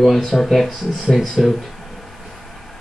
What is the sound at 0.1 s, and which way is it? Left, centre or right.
Speech, centre.